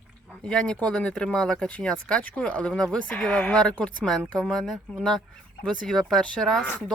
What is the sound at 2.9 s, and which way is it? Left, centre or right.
Speech, left.